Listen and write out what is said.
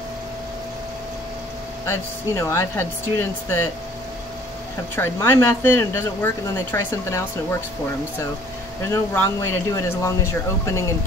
I've had students that have tried my method and it doesn't work, and then they try something else and it works for them. So there's no wrong way to do it as long as you're opening and